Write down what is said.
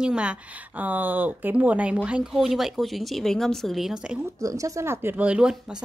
Nhưng mà cái mùa này mùa hanh khô như vậy, cô chú anh chị về ngâm xử lý nó sẽ hút dưỡng chất rất là tuyệt vời luôn. Và